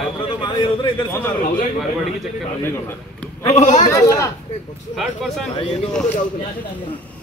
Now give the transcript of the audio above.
तो मारा ये उधर इधर से मारो। मारवाड़ी के चक्कर में। Third person.